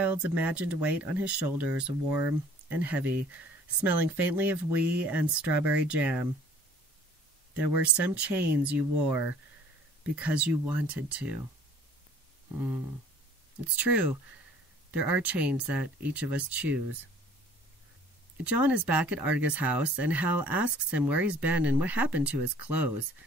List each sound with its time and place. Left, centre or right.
0.0 s speech: centre
7.5 s speech: centre
12.5 s speech: centre
18.4 s speech: centre
20.2 s speech: right
20.6 s speech: centre